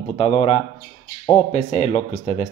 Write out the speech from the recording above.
Computadora o PC, lo que ustedes.